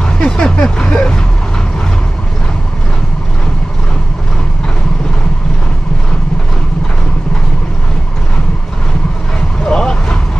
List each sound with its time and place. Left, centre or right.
0.0 s vehicle: centre
9.7 s vehicle: centre